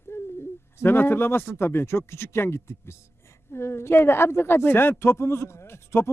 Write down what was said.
Sen hatırlamazsın tabii. Çok küçükken gittik biz. Şey, Abdülkadir. Sen topumuzu.